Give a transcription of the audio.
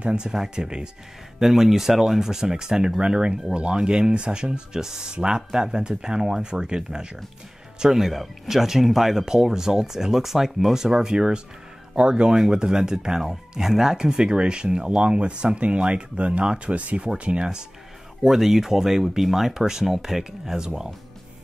Intensive activities. Then when you settle in for some extended rendering or long gaming sessions, just slap that vented panel on for a good measure. Certainly though, judging by the poll results, it looks like most of our viewers are going with the vented panel, and that configuration, along with something like the Noctua C14S or the U12A, would be my personal pick as well.